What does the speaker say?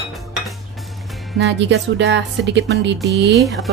Nah, jika sudah sedikit mendidih atau